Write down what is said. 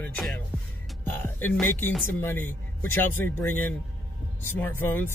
Channel and making some money, which helps me bring in smartphones.